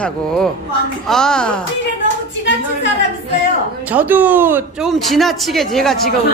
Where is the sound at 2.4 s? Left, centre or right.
Left.